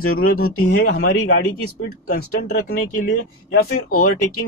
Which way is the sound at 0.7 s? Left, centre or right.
Left.